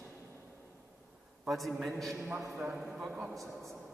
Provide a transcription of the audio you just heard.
Weil sie Menschenmachwerk über Gott setzen.